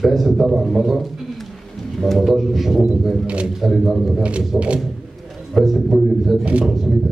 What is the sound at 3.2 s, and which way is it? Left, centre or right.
Speech, right.